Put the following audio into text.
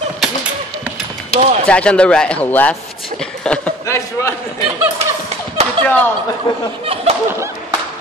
Attack on the right, left. Nice run. Good job.